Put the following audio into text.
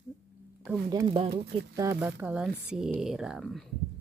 Kemudian baru kita bakalan siram.